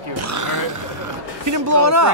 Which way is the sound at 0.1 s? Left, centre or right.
Right.